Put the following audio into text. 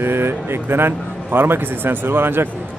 Eklenen parmak izi sensörü var ancak